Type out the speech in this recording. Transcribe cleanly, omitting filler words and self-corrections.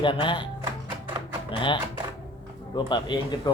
กันนะฮะ นะฮะ ตัวปรับเองกับตัว